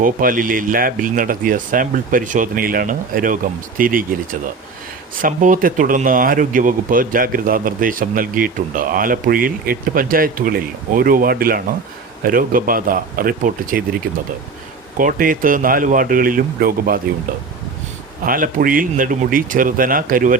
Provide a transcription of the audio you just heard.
ഭോപ്പാലിലെ ലാബിൽ നടത്തിയ സാമ്പിൾ പരിശോധനയിലാണ് രോഗം സ്ഥിരീകരിച്ചത്. സംഭവത്തെ തുടർന്ന് ആരോഗ്യവകുപ്പ് ജാഗ്രതാ നിർദ്ദേശം നൽകിയിട്ടുണ്ട്. ആലപ്പുഴയിൽ 8 പഞ്ചായത്തുകളിൽ ഓരോ വാർഡിലാണ് രോഗബാധ റിപ്പോർട്ട് ചെയ്തിരിക്കുന്നത്. കോട്ടയത്ത് 4 വാർഡുകളിലും രോഗബാധയുണ്ട്. ആലപ്പുഴയിൽ നെടുമുടി, ചെറുതന, കരുവറ്റ.